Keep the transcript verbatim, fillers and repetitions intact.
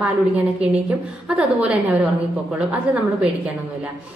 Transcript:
പാൽ കുടിക്കാനൊക്കെ എണീക്കും. അത് അതുപോലെ തന്നെ അവർ ഉറങ്ങിപ്പോക്കോളും. അതിൽ നമ്മൾ പേടിക്കാനൊന്നുമില്ല.